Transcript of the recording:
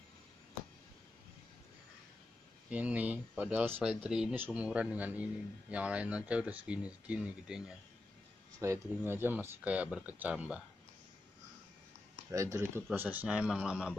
Ini padahal seledri ini seumuran dengan ini, yang lain aja udah segini-segini gedenya. Seledrinya aja masih kayak berkecambah. Seledri itu prosesnya emang lama.